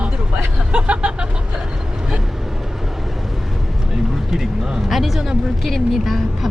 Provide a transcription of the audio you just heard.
들어봐요. 이 물길이구나. 아리조나 물길입니다.